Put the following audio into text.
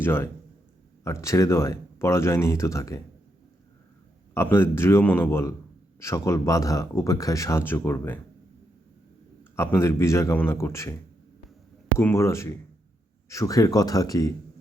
বিজয় আর ছেড়ে দেওয়ায় পরাজয় নিহিত থাকে। আপনাদের দৃঢ় মনোবল সকল বাধা উপেক্ষায় সাহায্য করবে। আপনাদের বিজয় কামনা করছি। কুম্ভ রাশি, সুখের কথা কি?